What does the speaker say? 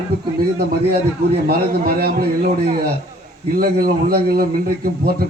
அன்புக்கு மிகுந்த மரியாதைக்குரிய மறைந்து மறையாமல் எல்லோருடைய இல்லங்களும் உள்ளங்களும் இன்றைக்கும் போற்ற.